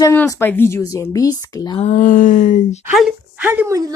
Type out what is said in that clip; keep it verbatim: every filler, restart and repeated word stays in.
Werden wir uns bei Video sehen. Bis gleich. Hallo, hallo meine